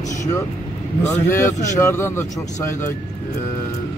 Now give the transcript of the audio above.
Yetişiyor. Bölgeye dışarıdan da çok sayıda